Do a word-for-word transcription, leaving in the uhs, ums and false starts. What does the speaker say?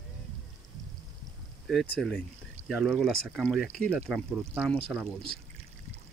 Excelente. Ya luego la sacamos de aquí y la transportamos a la bolsa.